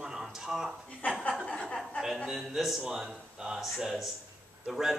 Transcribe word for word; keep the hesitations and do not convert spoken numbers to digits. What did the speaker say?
One on top, and then this one uh, says, the red